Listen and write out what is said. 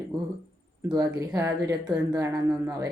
എന്തുവാ ഗൃഹാതുരത്വം എന്താണെന്നൊന്നും അവർ.